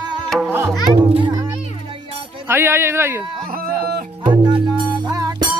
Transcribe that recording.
आइए आइए इधर आइए।